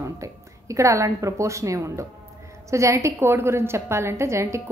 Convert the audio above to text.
ఉంటాయి. ఇక్కడ అలాంటి ప్రపోర్షన్ ఏమి ఉండవు. So genetic code గురించి చెప్పాలంటే జెనెటిక్